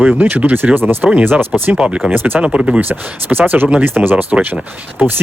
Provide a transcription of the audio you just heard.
Войовничі, дуже серйозно настроєні. І зараз по всім паблікам я спеціально передивився, списався з журналістами зараз Туреччини. По всім.